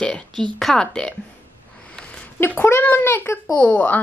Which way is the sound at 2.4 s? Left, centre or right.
Left.